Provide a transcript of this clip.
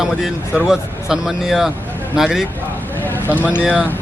मधील सर्वच सन्माननीय नागरिक, सन्माननीय.